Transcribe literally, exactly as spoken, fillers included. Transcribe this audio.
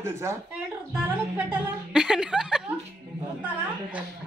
తెలుసా? ఏంటి రుద్దాలా, నొక్కి పెట్టాలా? రుద్దాలా?